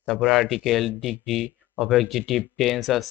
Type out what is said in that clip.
তারপরে article, degree of adjective, tense আছে।